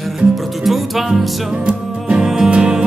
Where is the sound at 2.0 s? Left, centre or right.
Centre.